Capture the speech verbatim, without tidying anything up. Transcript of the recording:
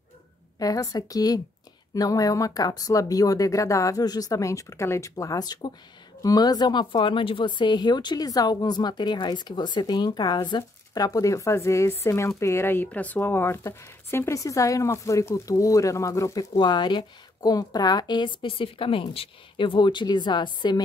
Essa aqui não é uma cápsula biodegradável, justamente porque ela é de plástico, mas é uma forma de você reutilizar alguns materiais que você tem em casa para poder fazer sementeira aí para sua horta, sem precisar ir numa floricultura, numa agropecuária, comprar especificamente. Eu vou utilizar semente.